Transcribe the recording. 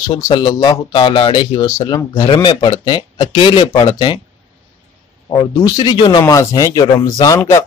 रसूल सल्लल्लाहु ताला अलैहि वसल्लम घर में पढ़ते हैं, अकेले पढ़ते हैं। और दूसरी जो नमाज है जो रमज़ान का।